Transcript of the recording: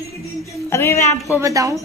अभी मैं आपको बताऊं।